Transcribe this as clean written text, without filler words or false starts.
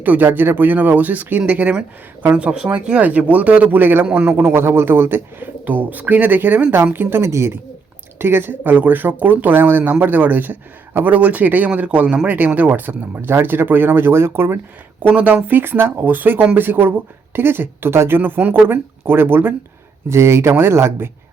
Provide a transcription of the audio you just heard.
তো যার যেটা প্রয়োজন হবে অবশ্যই স্ক্রিন দেখে নেবেন, কারণ সবসময় কী হয় যে বলতে হয়তো ভুলে গেলাম অন্য কোনো কথা বলতে বলতে, তো স্ক্রিনে দেখে নেবেন, দাম কিন্তু আমি দিয়ে দিই, ঠিক আছে? ভালো করে শখ করুন। তলায় আমাদের নাম্বার দেওয়া রয়েছে, আবারও বলছি এটাই আমাদের কল নাম্বার, এটাই আমাদের হোয়াটসঅ্যাপ নাম্বার। যার যেটা প্রয়োজন হবে যোগাযোগ করবেন, কোনো দাম ফিক্স না, অবশ্যই কম বেশি করব, ঠিক আছে? তো তার জন্য ফোন করবেন, করে বলবেন যে এইটা আমাদের লাগবে।